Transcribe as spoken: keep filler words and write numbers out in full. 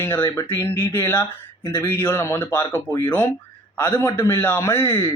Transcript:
அப்படிங்கிறதை பற்றி இன் டீட்டெயிலாக இந்த வீடியோவில் நம்ம வந்து பார்க்க போகிறோம். அது மட்டும் இல்லாமல்.